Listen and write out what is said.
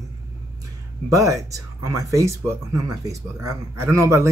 But on my Facebook, no, not Facebook. I don't know about